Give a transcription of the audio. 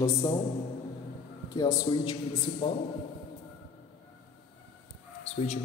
Que é a suíte principal. Suíte.